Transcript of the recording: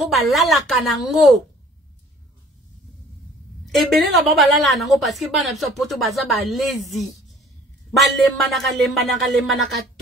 Balalaka nango ebele na bango, balalaka nango parce que bana biso ya poto baza balezi, balembanaka, lembanaka, lembanaka.